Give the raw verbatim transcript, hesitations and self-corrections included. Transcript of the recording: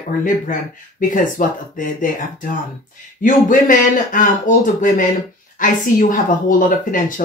Or Libran because what they, they have done. You women, um, older women, I see you have a whole lot of financial.